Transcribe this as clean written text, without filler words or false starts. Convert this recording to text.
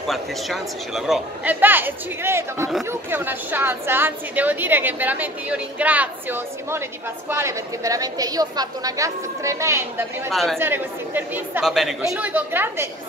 Qualche chance ce l'avrò. E beh, ci credo, ma più che una chance, anzi devo dire che veramente io ringrazio Simone Di Pasquale perché veramente io ho fatto una gaffe tremenda prima di iniziare questa intervista. Va bene così. E lui con grande